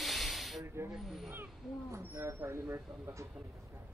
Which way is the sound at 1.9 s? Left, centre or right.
Right.